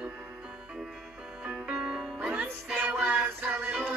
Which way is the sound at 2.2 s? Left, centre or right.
Right.